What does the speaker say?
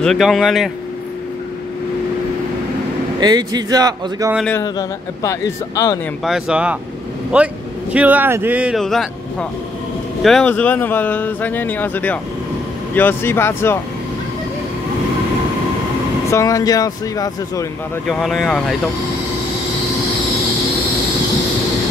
我是高虹安的 A7字号，我是高虹安列车长的112年8月12号。喂，七路站，七路站，好，9点50分的话是3026，有418次哦。双山街道418次，408到9号东号台东。